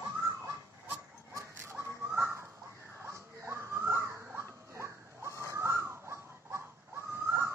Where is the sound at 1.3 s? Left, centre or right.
Right.